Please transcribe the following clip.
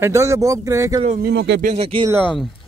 Entonces, ¿vos crees que es lo mismo que piensa aquí la...